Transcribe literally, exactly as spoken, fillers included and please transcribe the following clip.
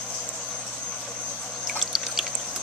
(no speech)